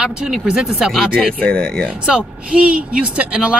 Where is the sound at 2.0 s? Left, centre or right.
Right.